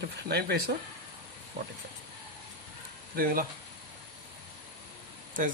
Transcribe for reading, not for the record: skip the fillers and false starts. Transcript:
9 5 45. புரியுதுங்களா?